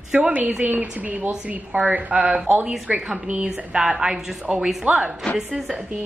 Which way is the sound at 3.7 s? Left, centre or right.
Right.